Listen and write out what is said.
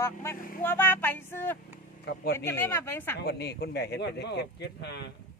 อกแม่กลัวว่าไปซื้อ ครับ งวดนี้ เป็นจังได๋ว่าไปสั่ง งวดนี้คุณแม่เห็นเป็นเลข งวดมาออก 75